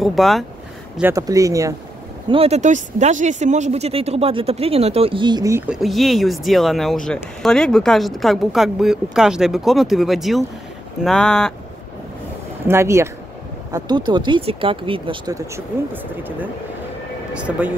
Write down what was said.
Труба для отопления. Ну, это, то есть, даже если, может быть, это и труба для отопления, но это ею сделано уже. Человек бы как бы у каждой бы комнаты выводил наверх. А тут вот видите, как видно, что это чугун, посмотрите, да? Просто боюсь.